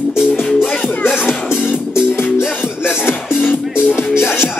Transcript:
Right foot, left stomp. Left foot, left stomp. Cha cha.